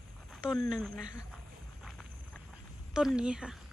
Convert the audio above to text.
ต้นหนึ่งนะคะ ต้นนี้ค่ะ